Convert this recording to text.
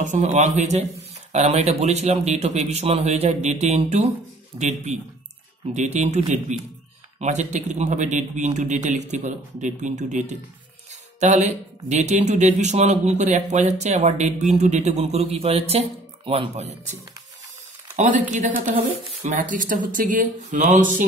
সবসময় ওয়ান হয়ে যায়। আর আমরা এটা বলেছিলাম, det of AB সমান হয়ে যায় det A into det B, det A into det B। মাঝেরটা কীরকমভাবে det B into det A লিখতে পারো, det B into det A। তাহলে det A into det B সমান গুণ করে এক পাওয়া যাচ্ছে, আবার det B into det A গুণ করে কি পাওয়া যাচ্ছে? ওয়ান পাওয়া যাচ্ছে। আমাদের কি দেখাতে হবে? ম্যাট্রিক্সটা হচ্ছে গিয়ে নন।